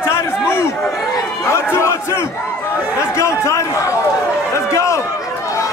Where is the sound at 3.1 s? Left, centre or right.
Left.